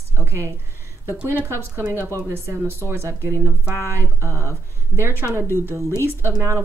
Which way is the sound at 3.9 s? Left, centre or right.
Right.